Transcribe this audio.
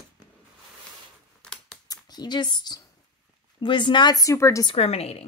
He just was not super discriminating.